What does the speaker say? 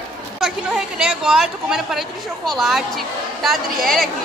Tô aqui no recreio agora, tô comendo paleta de chocolate da Adriele aqui.